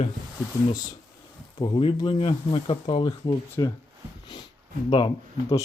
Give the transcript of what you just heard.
Тут у нас поглиблення накатали хлопці. Да, до.